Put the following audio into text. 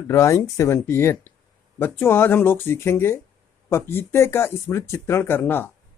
Drawing 78। बच्चों, आज हम लोग सीखेंगे पपीते का स्मृति चित्रण करना।